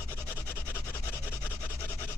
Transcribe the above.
(no speech)